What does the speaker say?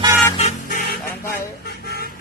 कारण काय आहे?